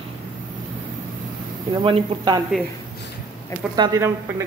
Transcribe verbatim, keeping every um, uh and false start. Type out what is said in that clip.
Yun naman importante. Importante naman pag